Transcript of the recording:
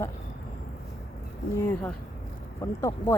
นี่ค่ะ ฝนตกบ่อย